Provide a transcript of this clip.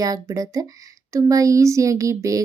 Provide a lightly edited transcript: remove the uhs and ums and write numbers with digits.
ಆಗಿಬಿಡುತ್ತೆ. ತುಂಬ ಈಸಿಯಾಗಿ ಬೇಗ.